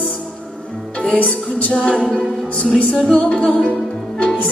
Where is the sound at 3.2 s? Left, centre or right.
Left.